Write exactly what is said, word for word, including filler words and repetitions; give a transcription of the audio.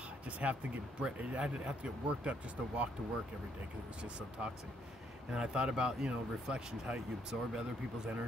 I just have to get, I have to get worked up just to walk to work every day because it was just so toxic. And I thought about, you know, reflections, how you absorb other people's energy.